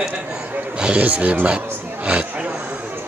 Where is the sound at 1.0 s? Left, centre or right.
Right.